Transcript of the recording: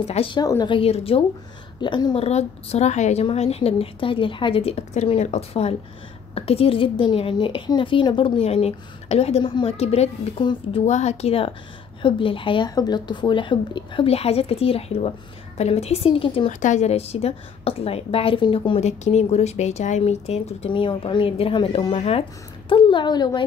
نتعشى ونغير جو، لأنه مرات صراحة يا جماعة نحن بنحتاج للحاجة دي أكتر من الأطفال كتير جدا. يعني إحنا فينا برضو يعني الواحدة مهما كبرت بيكون جواها كده حب للحياة، حب للطفولة، حب لحاجات كتيرة حلوة. فلما تحسي انك انت محتاجة للشي ده اطلعي. بعرف انكم مدكنين قروش بيجاي 200 300 400 درهم الأمهات، طلعوا لو ما.